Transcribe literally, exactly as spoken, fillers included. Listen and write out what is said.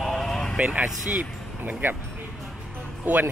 เป็นอาชีพเหมือนกับ อ้วน